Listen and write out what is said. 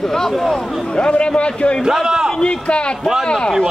Dobra, Maciej, Brawa! Dominika, Ładna piła.